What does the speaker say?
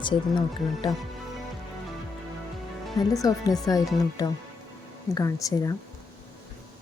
ചെയ്ത് നോക്കണം കേട്ടോ. നല്ല സോഫ്റ്റ്നെസ് ആയിരുന്നു കേട്ടോ. ഞാൻ കാണിച്ചു തരാം.